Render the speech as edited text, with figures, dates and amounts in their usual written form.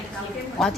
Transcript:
ว่า